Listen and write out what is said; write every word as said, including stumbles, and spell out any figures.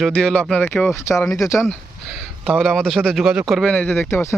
যদি হলো আপনারা কেউ চারা নিতে চান তাহলে আমাদের সাথে যোগাযোগ করবেন। এই যে দেখতে পাচ্ছেন।